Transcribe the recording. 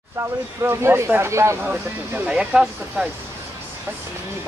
Стали відправили, а там. А я кажу, катайся. Спасибо.